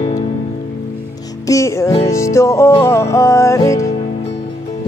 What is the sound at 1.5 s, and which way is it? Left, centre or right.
Music, centre.